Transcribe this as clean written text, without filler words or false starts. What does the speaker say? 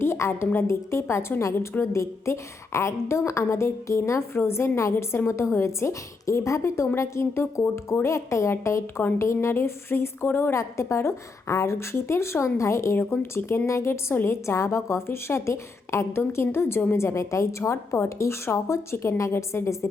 আর তোমরা দেখতেই পাচ্ছ নাগেটসগুলো দেখতে একদম আমাদের কেনা ফ্রোজেন নাগেটসের মতো হয়েছে। এভাবে তোমরা কিন্তু কোট করে একটা এয়ারটাইট কন্টেইনারে ফ্রিজ করেও রাখতে পারো। আর শীতের সন্ধ্যায় এরকম চিকেন নাগেটস হলে চা বা কফির সাথে একদম কিন্তু জমে যাবে। তাই ঝটপট এই সহজ চিকেন নাগেটসের রেসিপি।